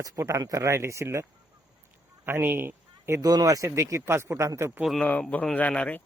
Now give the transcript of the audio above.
5 फूट अंतर राहिले शिल्लक आणि हे 2 वर्षात देखील 5 फूट अंतर पूर्ण भरून जाणार आहे.